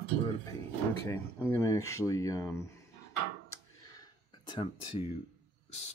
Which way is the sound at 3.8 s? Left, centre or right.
Centre.